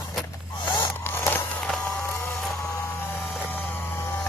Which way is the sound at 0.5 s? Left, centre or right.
Left.